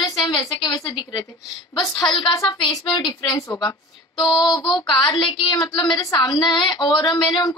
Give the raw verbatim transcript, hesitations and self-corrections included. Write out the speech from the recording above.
Same वैसे के वैसे दिख रहे थे, बस हल्का सा फेस में डिफरेंस होगा। तो वो कार लेके मतलब मेरे सामने है और मैंने उनको।